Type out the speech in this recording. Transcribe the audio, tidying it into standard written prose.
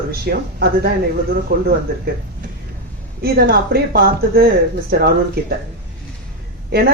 விஷயம். அதுதான் என்னை இவ்வளோ தூரம் கொண்டு வந்திருக்கு. இதை நான் அப்படியே பார்த்தது மிஸ்டர் அருண் கிட்ட. ஏன்னா